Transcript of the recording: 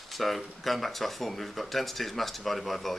So going back to our formula, we've got density is mass divided by volume.